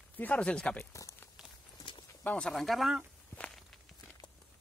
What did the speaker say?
Fijaros el escape. Vamos a arrancarla.